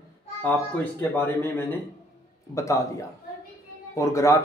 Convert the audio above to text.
आपको इसके बारे में मैंने बता दिया। और ग्राफ।